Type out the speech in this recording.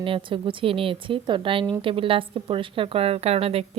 হচ্ছে গুছিয়ে নিয়েছি। তো ডাইনিং টেবিলটা আজকে পরিষ্কার করার কারণে দেখতে